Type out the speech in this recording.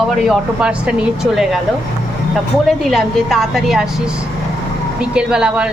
আবার ওই অটো পার্সটা নিয়ে চলে গেল। তা বলে দিলাম যে তাড়াতাড়ি আসিস, বিকেলবেলা আবার।